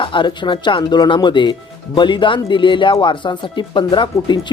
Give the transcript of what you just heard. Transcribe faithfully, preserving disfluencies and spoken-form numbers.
आरक्षणाच्या आंदोलनामध्ये बलिदान दिलेल्या वारसांसाठी पंधरा कोटींची.